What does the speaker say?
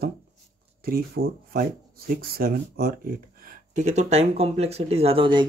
हूँ 3 4 5 6 7 और 8, ठीक है। तो टाइम कॉम्प्लेक्सिटी ज़्यादा हो जाएगी।